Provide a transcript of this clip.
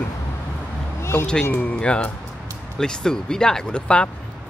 Công trình lịch sử vĩ đại của nước Pháp.